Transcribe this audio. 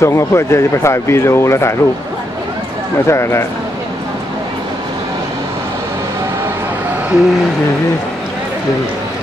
ส่งมาเพื่อจะไปถ่ายวิดีโอและถ่ายรูป ไม่ใช่อะไร